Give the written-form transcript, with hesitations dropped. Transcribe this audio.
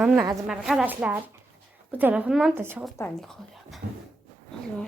Lazım arkadaşlar. Bu telefonlar da çok dandik oluyor.